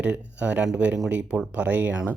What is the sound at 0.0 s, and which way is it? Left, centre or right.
Speech, right.